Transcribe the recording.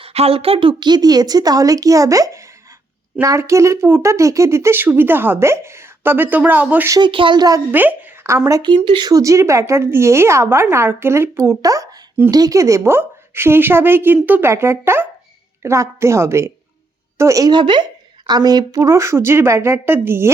হালকা ঢুকিয়ে দিয়েছি, তাহলে কি হবে, নারকেলের পুরটা ঢেকে দিতে সুবিধা হবে। তবে তোমরা অবশ্যই খেয়াল রাখবে, আমরা কিন্তু সুজির ব্যাটার দিয়েই আবার নারকেলের পুরটা ঢেকে দেব, সেই হিসাবেই কিন্তু ব্যাটারটা রাখতে হবে। তো এইভাবে আমি পুরো সুজির ব্যাটারটা দিয়ে।